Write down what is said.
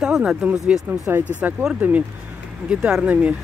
На одном известном сайте с аккордами гитарными.